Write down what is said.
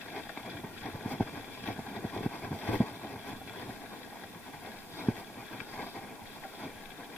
(no speech)